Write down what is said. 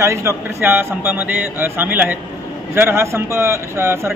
40 doctors या संपामध्ये सामील आहेत. जर हा संप सरकार